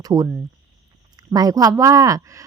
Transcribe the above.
ทุน หมายความว่า